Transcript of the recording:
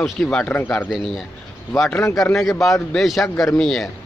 उसकी वाटरिंग कर देनी है। वाटरिंग करने के बाद बेशक गर्मी है।